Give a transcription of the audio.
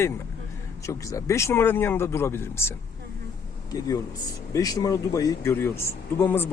Değil mi? Çok güzel. 5 numaranın yanında durabilir misin? Geliyoruz. 5 numara dubayı görüyoruz. Dubamız.